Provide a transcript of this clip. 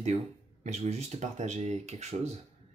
Vidéo, mais je voulais juste te partager quelque chose.